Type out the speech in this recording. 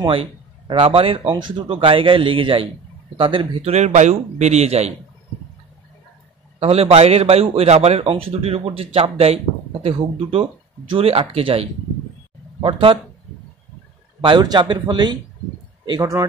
সময় রাবারের অংশ দুটো গায়ে গায়ে লেগে যায়, তাদের ভেতরের বায়ু বেরিয়ে যায়। তাহলে বাইরের বায়ু ওই রাবারের অংশ দুটির উপর যে চাপ দেয়, তাতে হুক দুটো জোরে আটকে যায়। অর্থাৎ বায়ুর চাপের ফলেই এই ঘটনা।